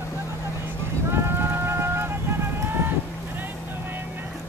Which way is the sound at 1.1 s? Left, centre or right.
Right.